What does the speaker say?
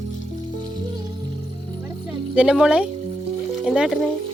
ഇതിന്റെ മോളെ എന്താ ഏട്ടനെ?